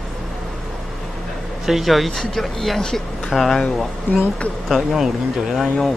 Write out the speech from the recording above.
19149一沿线开往莺歌的15099315。